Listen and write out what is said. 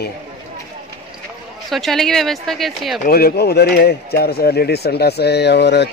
शौचालय की व्यवस्था कैसी है? वो देखो, उधर ही है, चार लेडीज संडास है और।